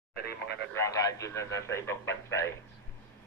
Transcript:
Yung mga nagraradyo na nasa ibang bansa eh.